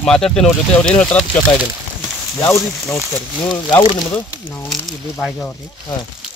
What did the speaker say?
ಮಾತಾಡ್ತೀನಿ ಅವ್ರ ಜೊತೆ, ಅವ್ರು ಏನು ಹೇಳ್ತಾರೆ ಅಂತ ಕೇಳ್ತಾ ಇದ್ದೀನಿ. ಯಾವ ರೀತಿ? ನಮಸ್ಕಾರ, ನೀವು ಯಾವ ಊರು ನಿಮ್ಮದು? ನಾವು ಇಲ್ಲಿ ಬಾಳ್ಗೆವ್ರಿ. ಹಾಂ.